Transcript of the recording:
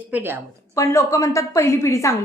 पिढी आवडते. पण लोक म्हणतात पहिली पिढी चांगली.